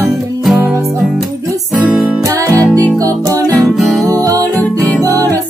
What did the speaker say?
Moros oku Dusun, karati koponangku, onu ti boros.